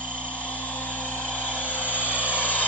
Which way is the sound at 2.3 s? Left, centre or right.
Left.